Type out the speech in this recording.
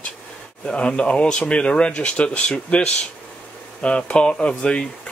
And I also made a register to suit this part of the